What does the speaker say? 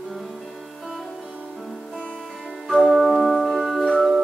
(no speech)